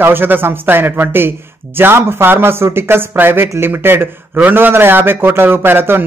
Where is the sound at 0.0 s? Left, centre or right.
Right.